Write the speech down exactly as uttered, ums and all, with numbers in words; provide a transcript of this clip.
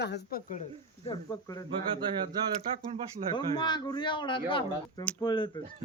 पकडत पकडत. बघ आता ह्या जाळं टाकून बसलाय काय. मागून एवढा पळतच.